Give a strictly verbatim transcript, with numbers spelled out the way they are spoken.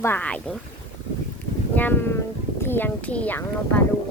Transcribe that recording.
บ่าย ยามเที่ยงเที่ยงเนาะปลาลุง.